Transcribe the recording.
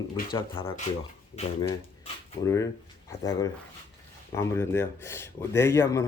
문짝 달았고요. 그 다음에 오늘 바닥을 마무리했네요. 내기 한번.